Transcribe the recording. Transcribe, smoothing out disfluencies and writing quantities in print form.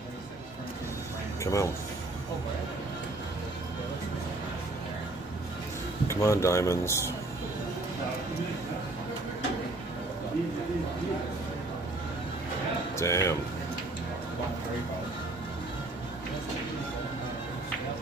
Come on. Come on, diamonds. Damn.